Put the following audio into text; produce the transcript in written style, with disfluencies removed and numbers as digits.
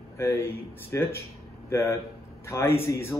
A stitch that ties easily.